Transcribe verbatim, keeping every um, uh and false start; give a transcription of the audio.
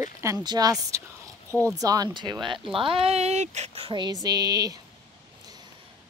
And just holds on to it like crazy.